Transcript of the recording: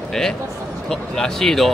ラシード。